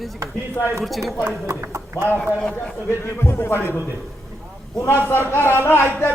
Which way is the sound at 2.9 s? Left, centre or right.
Left.